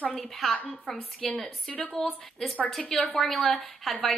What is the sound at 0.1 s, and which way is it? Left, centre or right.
A woman's voice, centre.